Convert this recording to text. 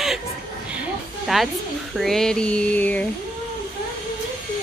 That's pretty.